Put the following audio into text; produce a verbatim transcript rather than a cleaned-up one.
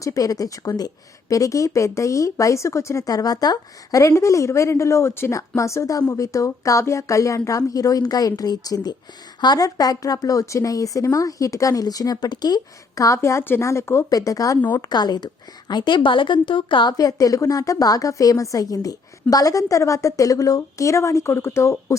పేరు తెచ్చుకుంది. పెరిగి పెద్దయి వయసుకొచ్చిన తర్వాత రెండు వేల ఇరవై రెండులో వచ్చిన మసూదా మూవీతో కావ్య కళ్యాణ్ రామ్ హీరోయిన్గా ఎంట్రీ ఇచ్చింది. హర్రర్ బ్యాక్డ్రాప్లో వచ్చిన ఈ సినిమా హిట్గా నిలిచినప్పటికీ కావ్య జనాలకు పెద్దగా నోట్ కాలేదు. అయితే బలగంతో కావ్య తెలుగునాట బాగా ఫేమస్ అయ్యింది. బలగం తర్వాత తెలుగులో కీరవాణి కొడుకుతో.